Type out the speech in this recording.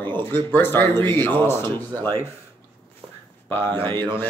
Oh, good break. Start living an awesome life by